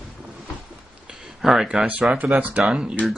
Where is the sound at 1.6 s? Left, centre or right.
Right.